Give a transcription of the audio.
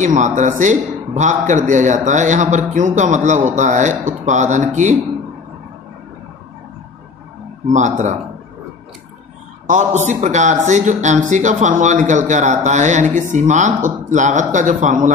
मात्रा से भाग कर दिया जाता है। यहाँ पर Q का मतलब होता है उत्पादन की मात्रा। और उसी प्रकार से जो MC का फार्मूला निकल कर आता है, यानी कि सीमांत लागत का जो फार्मूला।